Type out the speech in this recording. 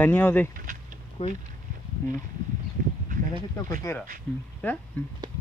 Ania ode. Koi? Kana kita kotera. Eh?